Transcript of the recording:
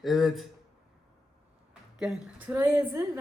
Evet. Gel. Tura yazı.